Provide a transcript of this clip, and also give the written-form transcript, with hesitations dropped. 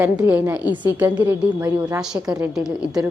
తండ్రి అయిన ఈసీ గంగిరెడ్డి మరియు రాజశేఖర్ రెడ్డిలు ఇద్దరు.